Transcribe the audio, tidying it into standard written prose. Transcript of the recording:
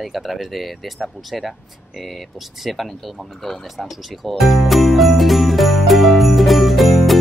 Y que a través de esta pulsera pues sepan en todo momento dónde están sus hijos.